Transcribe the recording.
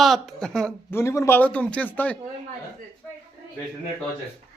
दोन्ही पण बाळ तुमचेच काय? बॅटरी नाही, टॉर्च आहे.